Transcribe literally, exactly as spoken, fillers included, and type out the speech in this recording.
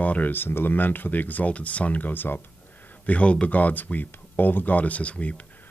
Daughters, and the lament for the exalted son goes up. Behold, the gods weep, all the goddesses weep.